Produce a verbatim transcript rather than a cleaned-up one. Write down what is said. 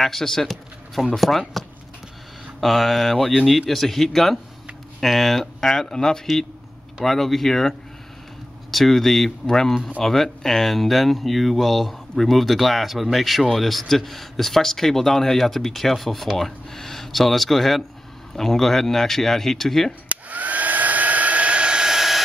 Access it from the front. Uh, what you need is a heat gun, and add enough heat right over here to the rim of it, and then you will remove the glass. But make sure this, this flex cable down here you have to be careful for. So let's go ahead. I'm gonna go ahead and actually add heat to here.